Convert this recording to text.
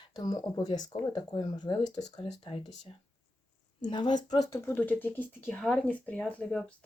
Тому обов'язково такою можливістю скористайтеся. На вас просто будуть от якісь такі гарні, сприятливі обставини.